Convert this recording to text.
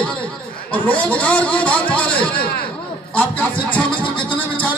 और रोजगार की बात करें, आपके शिक्षा मित्र कितने बेचारे।